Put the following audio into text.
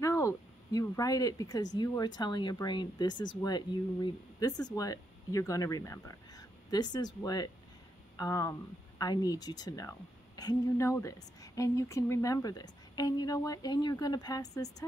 No, you write it because you are telling your brain, this is what you're going to remember. This is what I need you to know. And you know this, and you can remember this. And you know what? And you're going to pass this test.